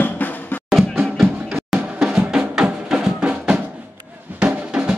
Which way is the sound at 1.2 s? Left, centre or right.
Centre.